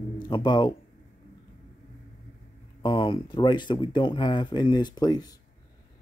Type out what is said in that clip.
About the rights that we don't have in this place.